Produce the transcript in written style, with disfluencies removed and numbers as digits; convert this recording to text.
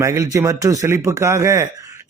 மகிழ்ச்சி மற்றும் செழிப்புக்காக.